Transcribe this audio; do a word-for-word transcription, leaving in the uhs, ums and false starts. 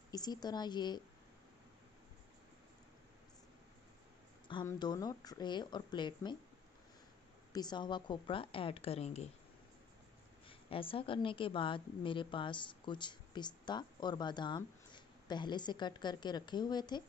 इसी तरह ये हम दोनों ट्रे और प्लेट में पिसा हुआ खोपरा ऐड करेंगे। ऐसा करने के बाद मेरे पास कुछ पिस्ता और बादाम पहले से कट करके रखे हुए थे।